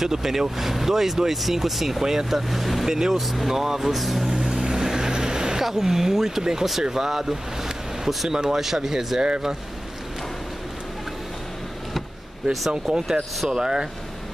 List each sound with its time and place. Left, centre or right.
0.0 s speech: centre
4.6 s vehicle: centre
5.6 s speech: centre
12.9 s speech: right